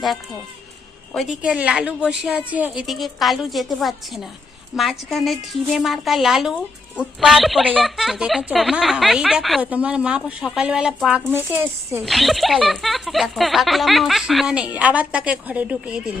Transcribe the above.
দেখো ওইদিকে লালু বসে আছে, এদিকে কালু যেতে পারছে না, মাঝখানে ঢিমে মার্কা লালু উৎপাত করে যাচ্ছে। দেখেছো মা? এই দেখো তোমার মা সকালবেলা পাক মেখে এসছে শীতকালে। দেখো পাগলা মা সীমা নেই, আবার তাকে ঘরে ঢুকিয়ে দিল।